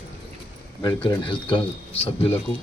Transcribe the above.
Medical and health సభ్యులకు.